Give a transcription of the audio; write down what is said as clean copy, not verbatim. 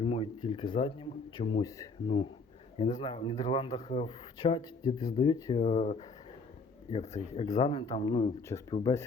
Гальмують тільки заднім чомусь. Ну, я не знаю, в Нідерландах вчать, діти здають як цей екзамен там, ну, чи співбесіду.